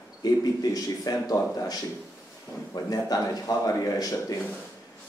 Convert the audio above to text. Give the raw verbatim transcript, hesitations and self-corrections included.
Építési, fenntartási, vagy netán egy havária esetén.